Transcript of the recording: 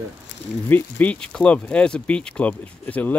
Beach Club. Here's a beach club. It's